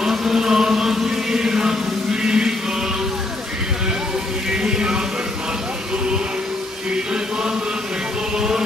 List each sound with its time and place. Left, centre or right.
0.0 s chant: centre
2.2 s music: centre
4.5 s music: centre
8.4 s music: centre